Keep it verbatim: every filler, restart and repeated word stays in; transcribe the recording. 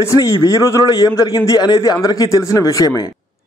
గడిచిన ఈ వెయ్యి రోజులలో ఏం జరిగింది అనేది అందరికీ తెలిసిన విషయమే.